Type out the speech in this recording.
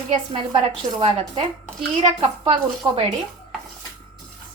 Smell ಬರೋಕ್ಕೆ ಶುರುವಾಗುತ್ತೆ. ತೀರಾ ಕಪ್ಪಾಗಿ ಹುರ್ಕೋಬೇಡಿ.